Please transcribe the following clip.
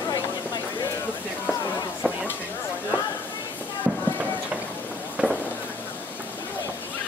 Look, there goes one of those lanterns.